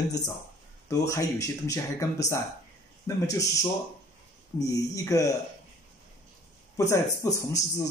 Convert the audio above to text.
跟着走，都还有些东西还跟不上。那么就是说，你一个不从事这。